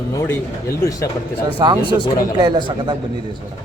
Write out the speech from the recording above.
ನೋಡಿ ಎಲ್ಲರೂ ಇಷ್ಟಪಡ್ತೀರಾ. Sir, songs, screen play ಎಲ್ಲ ಸಖತ್ತಾಗಿ ಬಂದಿದೆ ಸರ್.